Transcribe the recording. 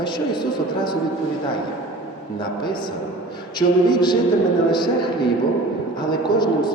На що Ісус одразу відповідає? Написано, чоловік житиме не лише хлібом, але кожним.